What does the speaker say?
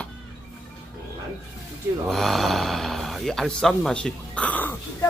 와, 이 알싸한 맛이.